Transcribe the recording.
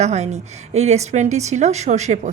হয়নি। এই রেস্টুরেন্টটি ছিল সর্ষে পোস্ত।